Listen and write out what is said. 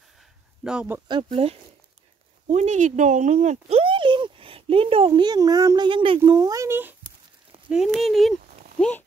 ดอกบักเอิบเลย อุ้ยนี่อีกดอกนึงอ่ะเอ้ยลินลินดอกนี้ยังงามเลยยังเด็กน้อยนี่ ลินนี่ลินนี่